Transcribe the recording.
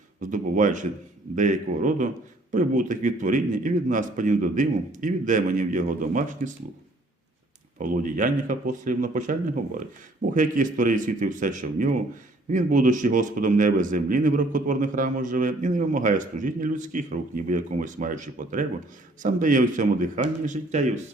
Здобуваючи деякого роду прибуток від творіння і від нас, подібно до диму, і від демонів його домашніх слуг. Павло у Діяннях апостолів на початку говорить: Бог, який створив світ і все, що в ньому, він, будучи Господом неба і землі, не в рукотворних храмах живе і не вимагає служіння людських рук, ніби якомусь маючи потребу, сам дає всьому дихання, життя і все.